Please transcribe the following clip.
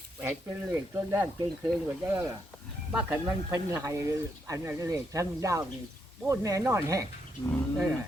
ให้เป็นเลขตัวแดงเก่งๆไว้เด้อว่าคันมันเพิ่นให้อันนั้นเลขทั้งดาวนี่โอ้แน่นอนแฮะ เออ